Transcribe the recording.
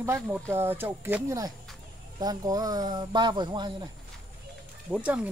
Bác một chậu kiếm như này, đang có 3 vòi hoa như này, 400.000.